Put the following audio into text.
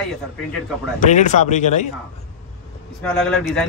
ये sir printed कपड़ा है, प्रिंटेड फैब्रिक है ना ये? हाँ, इसमें अलग अलग डिजाइन।